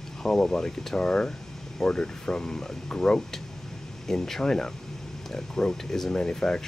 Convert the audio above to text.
Hollow body guitar ordered from Grote in China. Grote is a manufacturer.